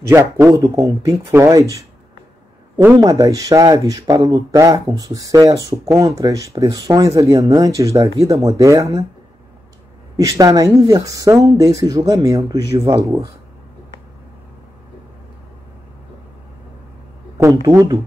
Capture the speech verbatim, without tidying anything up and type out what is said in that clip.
De acordo com Pink Floyd, uma das chaves para lutar com sucesso contra as pressões alienantes da vida moderna está na inversão desses julgamentos de valor. Contudo,